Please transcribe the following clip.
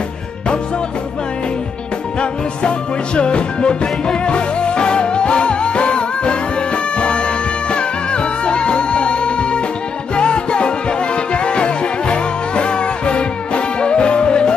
Tóc gió thổi bay, nắng sáng cuối trời, một tình yêu.